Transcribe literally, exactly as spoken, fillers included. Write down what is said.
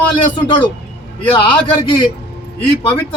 చేస్తుంటాడు. ఈ ఆఖరికి ఈ పవిత్ర.